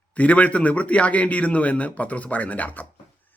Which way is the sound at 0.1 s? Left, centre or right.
Left.